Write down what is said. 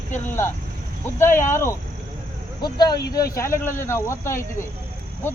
ಇರಲಿಲ್ಲ. ಬುದ್ಧ ಯಾರು? ಬುದ್ಧ ಇದು ಶಾಲೆಗಳಲ್ಲಿ ನಾವು ಓದ್ತಾ ಇದ್ವಿ. ಬುದ್ಧ.